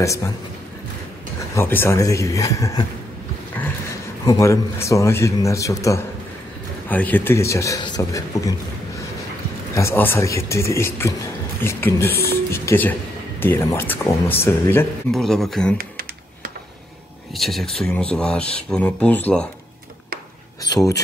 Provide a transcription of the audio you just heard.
Resmen hapishanede gibi. Umarım sonraki günler çok daha hareketli geçer. Tabii bugün biraz az hareketliydi ilk gün, ilk gündüz, ilk gece diyelim artık olması sebebiyle. Burada bakın içecek suyumuz var. Bunu buzla soğutuyoruz.